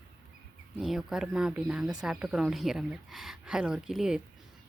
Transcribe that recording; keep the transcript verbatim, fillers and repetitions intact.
நீ உட்காருமா அப்படி, நாங்கள் சாப்பிட்டுக்கிறோம் அப்படிங்கிற மாதிரி. அதில் ஒரு கிளி.